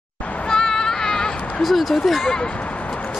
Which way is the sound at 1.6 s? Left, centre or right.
Centre.